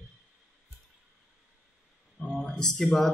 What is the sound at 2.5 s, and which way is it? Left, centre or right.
Speech, centre.